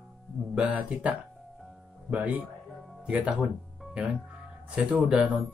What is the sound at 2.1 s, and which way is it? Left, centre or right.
Speech, right.